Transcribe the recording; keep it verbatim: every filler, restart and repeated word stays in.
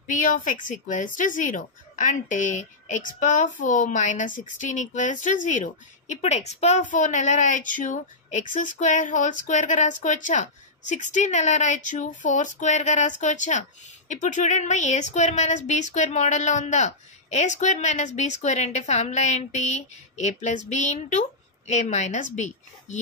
P of x equals to zero అంటే x power four minus sixteen equals to zero. ఇప్పుడు X power ఫోర్ని ఎలా రాయొచ్చు? X square whole స్క్వేర్గా రాసుకోవచ్చా? Sixteen ఎలా రాయొచ్చు? Four స్క్వేర్గా రాసుకోవచ్చా? ఇప్పుడు చూడండి మా, a square minus b square మోడల్లో ఉందా? A square minus b square అంటే ఫార్ములా ఏంటి? A plus b into a minus b.